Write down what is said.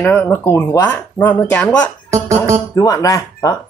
Nó cùn quá, nó chán quá. Đó, cứ vặn ra đó.